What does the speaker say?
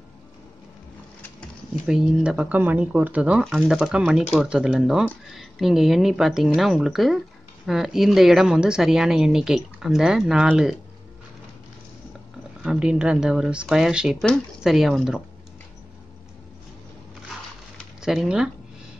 இப்போ இந்த பக்கம் மணி கோர்த்ததும் அந்த பக்கம் மணி கோர்த்ததுலேருந்தும் நீங்கள் எண்ணி பார்த்தீங்கன்னா உங்களுக்கு இந்த இடம் வந்து சரியான எண்ணிக்கை, அந்த 4 அப்படின்ற அந்த ஒரு ஸ்கொயர் ஷேப்பு சரியாக வந்துடும். சரிங்களா?